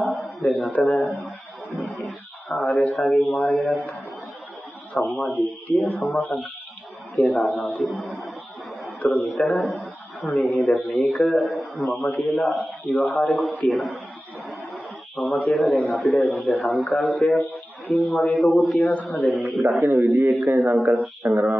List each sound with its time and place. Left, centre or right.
0.0 s a sound: centre
0.8 s a man's voice: centre
5.2 s a man's voice: centre
19.6 s a man's voice: right
20.2 s a man's voice: centre
21.2 s mantra: centre